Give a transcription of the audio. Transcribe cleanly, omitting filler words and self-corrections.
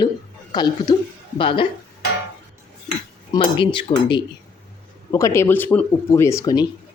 కలుపుతూ బాగా మగ్గించుకోండి. 1 table spoon ఉప్పు వేసుకొని.